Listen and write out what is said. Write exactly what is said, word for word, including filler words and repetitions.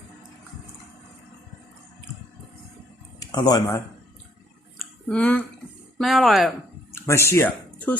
อร่อยไหม อืม ไม่อร่อย ไม่เชื่อ Too.